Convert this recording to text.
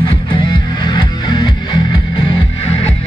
(no speech)